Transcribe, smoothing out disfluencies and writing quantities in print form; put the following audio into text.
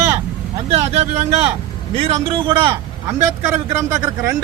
అదేవిధంగా మీరందరూ కూడా అంబేద్కర్ విగ్రహం దగ్గరకు రండి.